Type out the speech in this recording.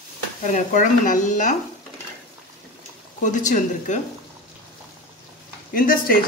பாருங்க, குழம்பு நல்லா கொதிச்சு வந்திருக்கு. இந்த ஸ்டேஜ்.